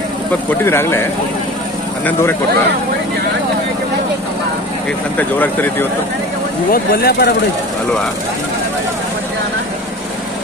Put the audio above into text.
20 ಕೊಟ್ಟಿದ್ದೀರ ಆಗ್ಲೇ? 11.5 ಕೊಟ್ರ? ಏನ್ ಸಂತೆ ಜೋರಾಗ್ತಾ ರೀತಿ ಇವತ್ತು? ಇವತ್ತು ಒಳ್ಳೆ ವ್ಯಾಪಾರ ಬಿಡಿ. ಅಲ್ವಾ?